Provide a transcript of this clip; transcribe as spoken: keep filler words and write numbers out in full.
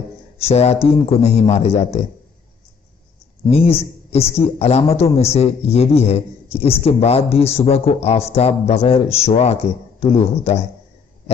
शयातीन को नहीं मारे जाते। नीज़ इसकी अलामतों में से ये भी है कि इसके बाद भी सुबह को आफताब बग़ैर शुआ के तुलू होता है।